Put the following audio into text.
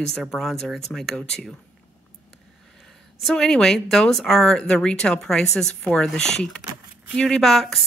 Use their bronzer. It's my go-to. So anyway, those are the retail prices for the Chic Beauty Box.